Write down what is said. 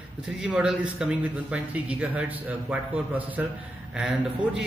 The 3G model is coming with 1.3 gigahertz quad-core processor, and the 4G